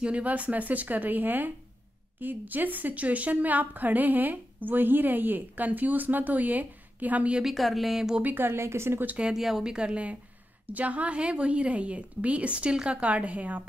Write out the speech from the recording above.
Universe message कर रही है कि जिस सिचुएशन में आप खड़े हैं वहीं रहिए, कंफ्यूज मत होइए कि हम ये भी कर लें वो भी कर लें, किसी ने कुछ कह दिया वो भी कर लें, जहां है वहीं रहिए। बी स्टिल का कार्ड है यहाँ।